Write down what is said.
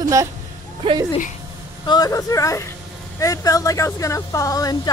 That crazy roller coaster ride. It felt like I was gonna fall and die.